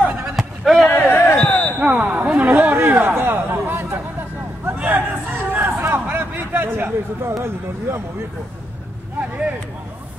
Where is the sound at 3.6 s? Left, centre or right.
Right.